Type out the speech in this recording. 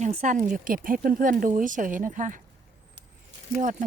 ยังสั้นอยู่เก็บให้เพื่อนๆดูเฉยๆนะคะ ยอดมัน